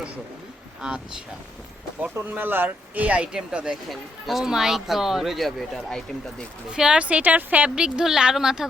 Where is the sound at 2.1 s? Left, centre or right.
Right; by 6.4 s centre.